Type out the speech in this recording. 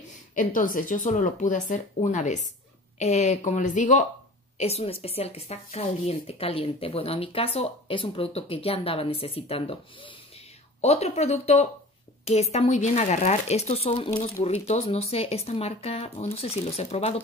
Entonces, yo solo lo pude hacer una vez. Como les digo, es un especial que está caliente, caliente. Bueno, en mi caso es un producto que ya andaba necesitando. Otro producto que está muy bien agarrar, estos son unos burritos, no sé, esta marca, no sé si los he probado.